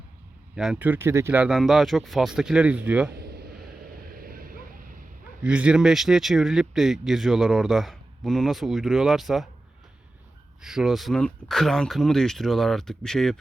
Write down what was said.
Yani Türkiye'dekilerden daha çok Fas'takiler izliyor. 125'liye çevrilip de geziyorlar orada. Bunu nasıl uyduruyorlarsa, şurasının krankını mı değiştiriyorlar artık, bir şey yapıyor.